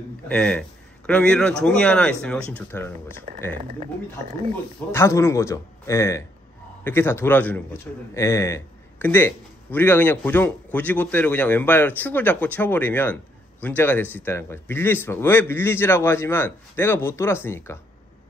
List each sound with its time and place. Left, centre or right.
0.3 s speech: centre
3.5 s speech: right
4.9 s a man's voice: centre